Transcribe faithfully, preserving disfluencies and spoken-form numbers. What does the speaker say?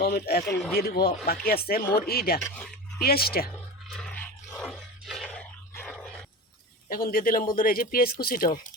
Tomato এখন দিয়ে দিব, বাকি আছে মোর ইটা পেঁয়াজটা। এখন দিয়ে দিলাম বন্ধুরা এই যে পেঁয়াজ কুচিটাও।